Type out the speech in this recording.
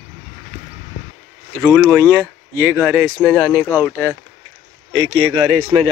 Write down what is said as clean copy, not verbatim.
Rule वही है, ये घर है इसमें जाने का आउट है, एक ये घर है इसमें।